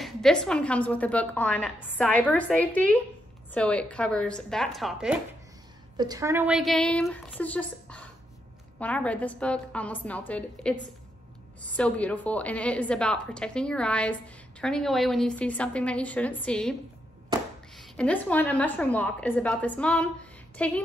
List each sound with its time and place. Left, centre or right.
0.0 s a woman's voice: centre
5.9 s a woman's voice: centre
17.7 s a woman's voice: centre